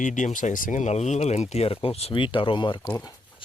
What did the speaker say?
Medium சைஸுங்க, நல்ல லென்த்தியாக இருக்கும், sweet aroma இருக்கும்.